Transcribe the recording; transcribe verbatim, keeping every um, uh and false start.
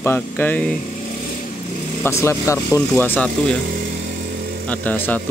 Pakai Paslab Karbon dua puluh satu ya. Ada satu.